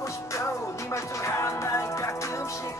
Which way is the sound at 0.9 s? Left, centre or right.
Left.